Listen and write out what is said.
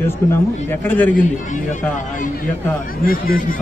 చేసుకున్నాము. ఇది ఎక్కడ జరిగింది, ఈ యొక్క ఇన్వెస్టిగేషన్.